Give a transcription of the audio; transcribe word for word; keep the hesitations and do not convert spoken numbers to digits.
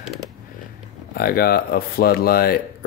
I got a floodlight.